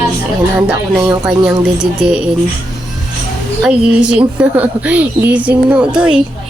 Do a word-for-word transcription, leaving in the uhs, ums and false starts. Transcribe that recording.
Ayan, handa ko na yung kanyang dididiin. Ay, gising na. Gising na ito eh.